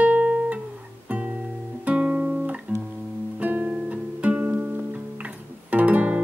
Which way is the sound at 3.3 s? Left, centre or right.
Right.